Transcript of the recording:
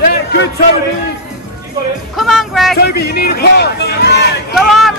Yeah, good, Toby. Come on, Greg. Toby, you need a pass. Go on.